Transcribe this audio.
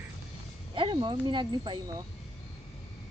Ano mo, minagnify mo.